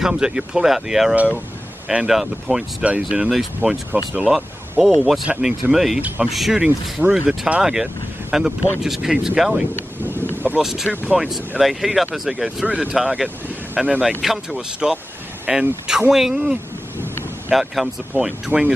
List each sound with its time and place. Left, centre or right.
0.0 s speech: centre
2.8 s speech: centre
3.3 s speech: centre
3.9 s speech: centre
4.3 s speech: centre
5.9 s speech: centre
6.3 s speech: centre
10.6 s speech: centre
12.6 s speech: centre
18.5 s speech: centre